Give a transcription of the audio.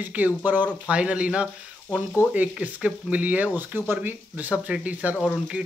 के ऊपर, और फाइनली ना उनको एक स्क्रिप्ट मिली है, उसके ऊपर भी ऋषभ शेट्टी सर और उनकी।